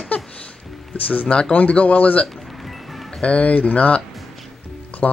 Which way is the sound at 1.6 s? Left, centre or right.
Left.